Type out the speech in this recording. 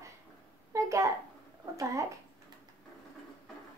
I get, what the heck?